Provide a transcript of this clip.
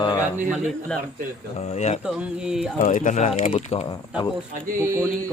Maliit lang. Oh, yeah. Ito ang iabot mo sa Oh, ito na lang akin. iabot ko. Oh, abot. Tapos kukunin ko.